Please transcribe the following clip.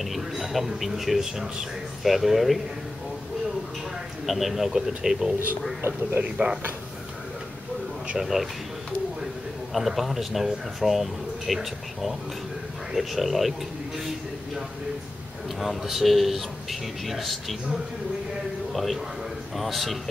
I haven't been here since February, and they've now got the tables at the very back, which I like. And the bar is now open from 8 o'clock, which I like. And this is PG Steam by RCH.